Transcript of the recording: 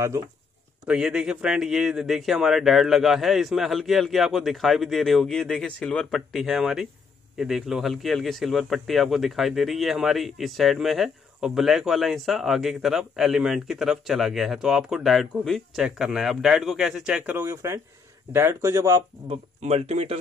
दूं। तो ये देखिए फ्रेंड, ये देखिए हमारा डायोड लगा है, इसमें हल्की हल्की आपको दिखाई भी दे रही होगी। ये देखिए सिल्वर पट्टी है हमारी, ये देख लो हल्की हल्की सिल्वर पट्टी आपको दिखाई दे रही है। ये हमारी इस साइड में है और ब्लैक वाला हिस्सा आगे की तरफ एलिमेंट की तरफ चला गया है। तो आपको डायोड को भी चेक करना है। अब डायोड को कैसे चेक करोगे फ्रेंड, डायोड को जब आप मल्टीमीटर